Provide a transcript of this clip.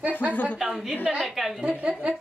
Там видно на камере?